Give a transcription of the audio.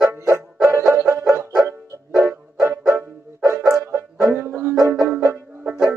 ᱮᱭ ᱦᱚᱲ ᱠᱚ ᱫᱮᱡ ᱨᱮᱱᱟᱜ ᱠᱟᱛᱷᱟ, ᱱᱩᱭ ᱦᱚᱲ ᱫᱚ ᱵᱟᱹᱲᱛᱤ ᱞᱟᱹᱭᱛᱮ ᱟᱨ।